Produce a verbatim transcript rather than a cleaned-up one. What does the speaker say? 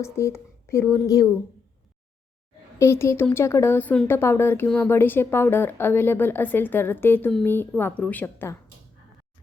व्यवस्थित फिरवून घेऊ. येथे तुमच्याकडं सुंठ पावडर किंवा बडीशेप पावडर अवेलेबल असेल तर ते तुम्ही वापरू शकता.